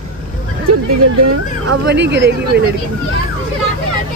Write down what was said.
चलते चलते अब वो नहीं गिरेगी कोई लड़की।